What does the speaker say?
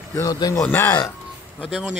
Yo no tengo nada, no tengo ni